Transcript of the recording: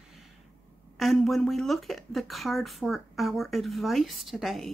And when we look at the card for our advice today,